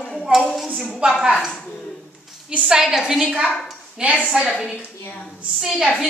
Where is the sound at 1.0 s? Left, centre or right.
Centre.